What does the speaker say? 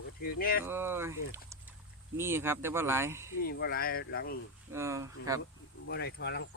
ถือเนี่ย โอ้ย มีครับแต่ว่าหลาย นี่ว่าหลายหลัง เออครับ บ่ได้ทอหลัง